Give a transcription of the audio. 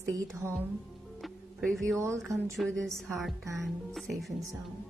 Stay at home. Pray we all come through this hard time safe and sound.